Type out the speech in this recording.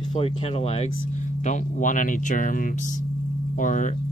Before you candle eggs, don't want any germs or